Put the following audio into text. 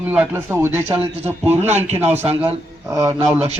मी वाटलंच तर उद्याच्याला तिचं पूर्ण आणखी नाव सांगाल, नाव लक्ष.